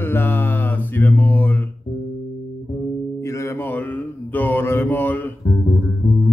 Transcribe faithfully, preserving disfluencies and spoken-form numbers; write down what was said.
La, si bemol y re bemol, do, re bemol.